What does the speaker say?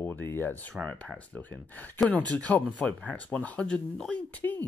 The ceramic packs looking. Going on to the carbon fibre packs, 119.